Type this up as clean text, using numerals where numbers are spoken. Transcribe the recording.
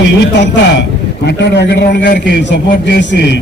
Youth అంతా మట్టాడి వెంకటరమణ గారికి support చేసి.